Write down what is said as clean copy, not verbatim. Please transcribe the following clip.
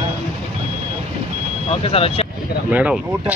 Okay sir, వచ్చా. Madam.